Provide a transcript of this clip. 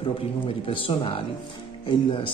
Propri numeri personali e il